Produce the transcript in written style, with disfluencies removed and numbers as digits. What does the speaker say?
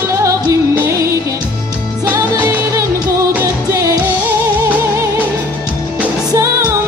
Love we make it. 'Cause I'm leaving for the day.